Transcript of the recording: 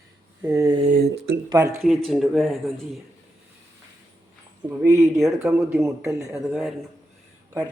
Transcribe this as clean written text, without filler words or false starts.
പരത്തി വെച്ചിട്ടുണ്ട് വേഗം ചെയ്യാൻ. അപ്പോൾ വീഡിയോ എടുക്കാൻ ബുദ്ധിമുട്ടല്ലേ, അത് കാരണം.